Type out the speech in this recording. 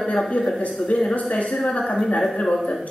Terapia perché sto bene lo stesso e vado a camminare 3 volte al giorno.